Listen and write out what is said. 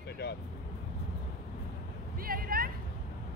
Thank God. Mia, you done?